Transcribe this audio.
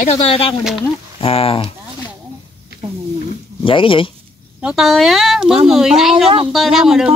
Rau tơi ra ngoài đường á. À. Vậy cái gì? Rau tơi á, mới người ấy rau mồng tơi ra ngoài đường.